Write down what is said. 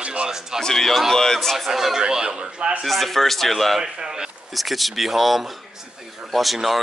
These are the Young Bloods. This is the first year lab. These kids should be home watching Naruto.